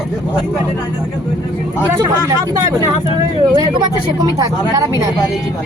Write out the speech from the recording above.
কিচ্ছু করবি না, যেরকম আছে সেরকমই থাক, দাঁড়াবি না।